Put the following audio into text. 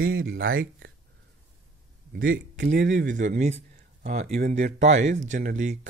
They clearly visual means even their toys generally.